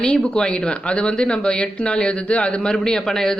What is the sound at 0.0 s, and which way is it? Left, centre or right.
A man's voice, left.